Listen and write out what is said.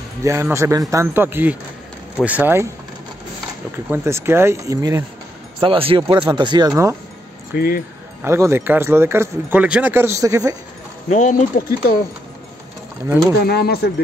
Ya no se ven tanto aquí, pues hay. Lo que cuenta es que hay. Y miren, está vacío, puras fantasías, ¿no? Sí. Algo de Cars. Lo de Cars. ¿Colecciona Cars usted, jefe? No, muy poquito. Me gusta nada más el de